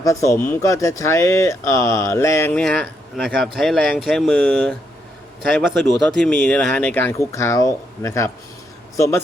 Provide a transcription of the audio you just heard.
ผสมก็จะใช้ แรงเนี่ยฮะนะครับใช้แรงใช้มือ ใช้วัสดุเท่าที่มีเนี่ยนะฮะในการคลุกเคล้านะครับ ส่วนผ